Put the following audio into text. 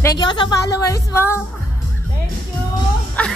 Thank you sa followers mo. Thank you.